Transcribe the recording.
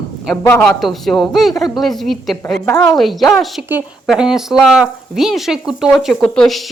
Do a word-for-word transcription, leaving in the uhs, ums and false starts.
Багато всього вигребли звідти, прибрали, ящики перенесла в інший куточок, ото.